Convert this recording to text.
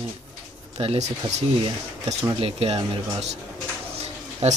पहले से फंसी हुई है, कस्टमर लेके आया मेरे पास।